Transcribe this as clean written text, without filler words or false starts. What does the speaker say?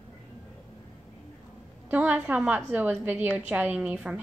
Don't ask how Matsudo was video chatting me from